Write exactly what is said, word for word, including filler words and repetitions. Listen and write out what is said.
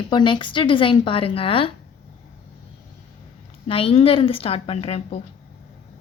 இப்போ next design பாருங்கள். நான் இங்கேருந்து ஸ்டார்ட் பண்ணுறேன் இப்போது.